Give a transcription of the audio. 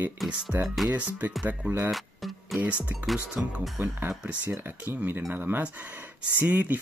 Está espectacular este custom, como pueden apreciar aquí, miren nada más. Sí.